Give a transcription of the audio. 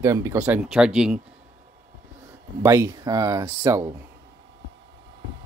Them because I'm charging by cell.